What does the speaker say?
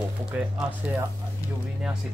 Porque yo vine hace.